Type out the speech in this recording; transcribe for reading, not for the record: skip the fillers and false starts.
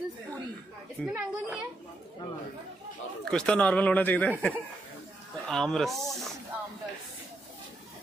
पूरी इसमें मैंगो नहीं है। कुछ तो नॉर्मल होना चाहिए। आमरस। आमरस।